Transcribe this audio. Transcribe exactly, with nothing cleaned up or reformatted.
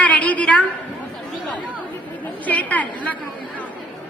Ready ಇದ್ದೀರಾ? ಚೇತನ್.